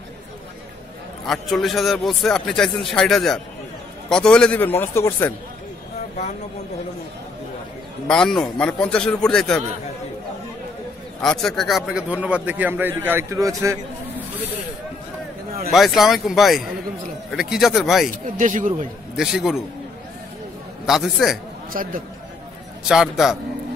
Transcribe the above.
48,000 বলছে, আপনি চাইছেন 60,000। কত হলে দিবেন মনস্থ করছেন? 52, মানে 50-এর উপর যাইতে হবে। আচ্ছা কাকা, আপনাকে ধন্যবাদ। দেখি আমরা এদিকে আরেকটি রয়েছে। ভাই সালাম আলাইকুম। ভাই, এটা কি জাতের ভাই? দেশি গরু ভাই। দেশি গরু। দাঁত হইছে? চার দাঁত। চার দাঁত।